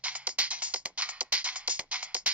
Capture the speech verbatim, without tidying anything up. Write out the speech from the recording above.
(no speech)